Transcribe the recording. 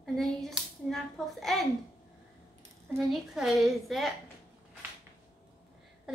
And then you just snap off the end. And then you close it. And